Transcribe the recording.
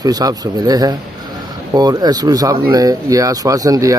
साहब से मिले हैं और एसपी साहब ने ये आश्वासन दिया।